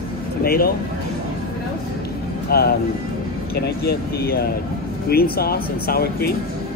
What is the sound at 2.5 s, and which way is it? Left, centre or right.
Speech, left.